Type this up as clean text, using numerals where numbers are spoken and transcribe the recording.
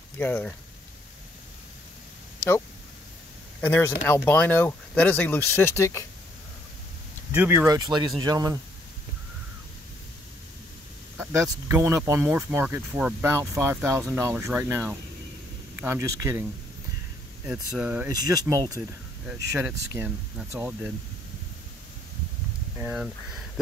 Get out of there. Oh, and there's an albino. That is a leucistic dubia roach, ladies and gentlemen. That's going up on Morph Market for about $5,000 right now. I'm just kidding. It's just molted. It shed its skin. That's all it did. And